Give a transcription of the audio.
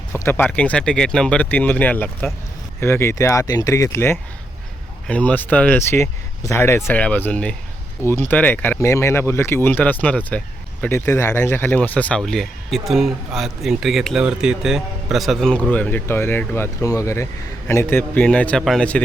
फक्त पार्किंगसाठी gate number 3मधून यायला लागतं. हे बघा, इथे आत एंट्री घेतली आहे आणि मस्त अशी झाडं आहेत सगळ्या बाजूंनी. ऊन तर आहे, कारण मे महिना बोललो की ऊन तर असणारच आहे, बट इथे झाडांच्या खाली मस्त सावली आहे. इथून आत एंट्री घेतल्यावरती इथे प्रसाधनगृह आहे, म्हणजे टॉयलेट, बाथरूम वगैरे आणि ते पिण्याच्या पाण्याची.